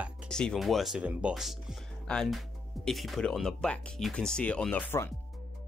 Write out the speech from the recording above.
It's even worse with emboss. And if you put it on the back, you can see it on the front.